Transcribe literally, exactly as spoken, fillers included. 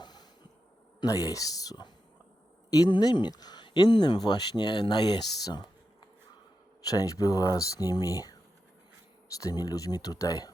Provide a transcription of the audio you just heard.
Najeźdźcu. Innymi, innym właśnie najeźdźcom. Część była z nimi, z tymi ludźmi tutaj.